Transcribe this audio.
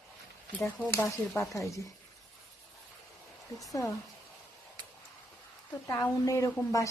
দেখো বাঁশের পাতা, এই যে দেখছো তো, টাউনে এরকম বাঁশ।